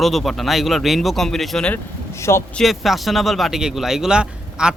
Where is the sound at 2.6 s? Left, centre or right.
Centre.